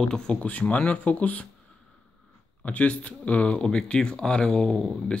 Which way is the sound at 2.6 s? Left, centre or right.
Centre.